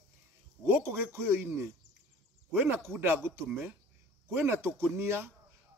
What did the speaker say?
Gũkũ Gĩkũyũ-inĩ kwĩna kunda ngũtũme, kwĩna tũkũnia.